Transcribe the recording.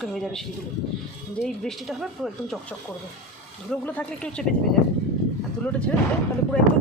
হয়ে যাবে সিঁড়িগুলো। যেই বৃষ্টিটা হবে পুরো একদম চকচক করবে। ধুলোগুলো থাকলে একটু চেপে চেপে যায়, আর ধুলোটা ছেড়ে দিলে তাহলে পুরো একদম।